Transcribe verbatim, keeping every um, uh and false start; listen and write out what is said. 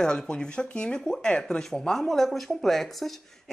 Do ponto de vista químico, é transformar moléculas complexas.